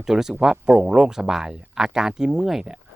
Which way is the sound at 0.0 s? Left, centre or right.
Centre.